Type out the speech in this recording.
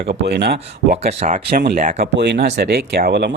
లేకపోయినా, ఒక సాక్ష్యం లేకపోయినా సరే కేవలం.